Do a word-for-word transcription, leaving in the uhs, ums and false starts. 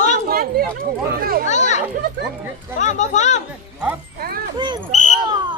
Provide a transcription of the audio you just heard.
พร้อมบ่พร้อม ครับ